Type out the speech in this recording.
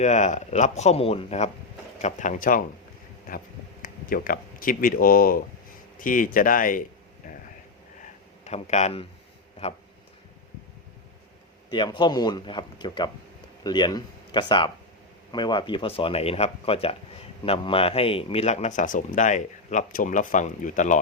พื่อรับข้อมูลนะครับกับทางช่องนะครับ เกี่ยวกับคลิปวิดีโอ ที่จะได้ ทำการนะครับ เตรียมข้อมูลนะครับเกี่ยวกับเหรียญกระสาบ ไม่ว่าปีพศไหนนะครับ ก็จะนำมาให้มิตรรักนักสะสมได้รับชมรับฟังอยู่ตลอด